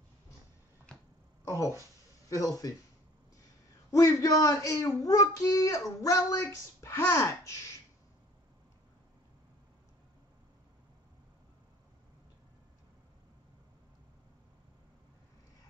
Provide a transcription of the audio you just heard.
Oh, filthy. We've got a rookie relics patch.